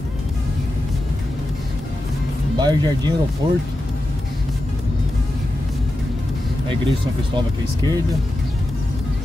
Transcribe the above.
Bairro Jardim Aeroporto. A Igreja de São Cristóvão aqui à esquerda.